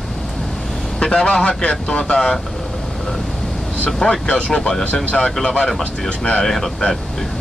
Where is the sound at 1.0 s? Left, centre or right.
Left.